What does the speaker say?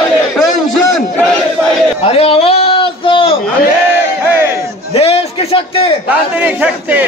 Pension. अरे आवाज दो, देश की शक्ति, तांत्रिक शक्ती.